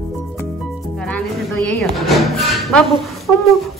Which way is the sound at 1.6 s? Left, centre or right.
Centre.